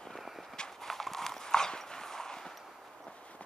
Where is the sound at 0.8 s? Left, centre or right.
Centre.